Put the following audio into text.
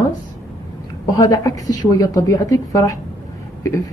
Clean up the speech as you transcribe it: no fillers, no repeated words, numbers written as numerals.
وهذا عكس شوية طبيعتك، فراح.